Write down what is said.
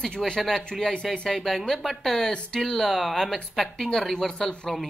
Situation है actually ICICI bank में, but still I am expecting a reversal from.